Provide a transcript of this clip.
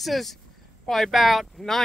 This is probably about 9